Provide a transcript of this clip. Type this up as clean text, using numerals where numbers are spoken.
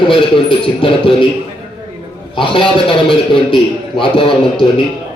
చింతనతోని, ఆహ్లాదకరమైనటువంటి వాతావరణంతో.